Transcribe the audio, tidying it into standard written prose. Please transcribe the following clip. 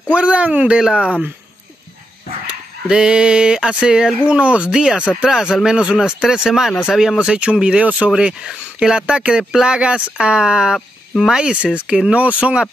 ¿Recuerdan de hace algunos días atrás, al menos unas 3 semanas, habíamos hecho un video sobre el ataque de plagas a maíces que no son